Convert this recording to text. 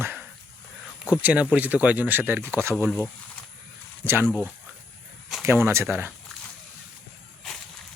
খুব চেনা পরিচিত কয়েকজনের সাথে আর কি কথা বলবো, জানবো কেমন আছে তারা।